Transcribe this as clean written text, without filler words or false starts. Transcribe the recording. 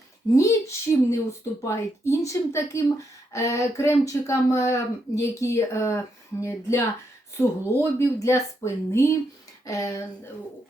Нічим не уступають іншим таким кремчикам, які для суглобів, для спини.